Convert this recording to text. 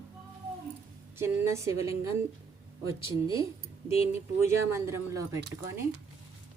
చిన్న శివలింగం వచ్చింది. దీన్ని పూజా మందిరంలో పెట్టుకొని.